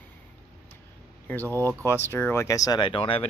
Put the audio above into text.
Here's a whole cluster. Like I said, I don't have any.